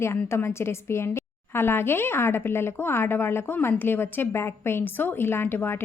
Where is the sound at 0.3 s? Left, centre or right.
Left.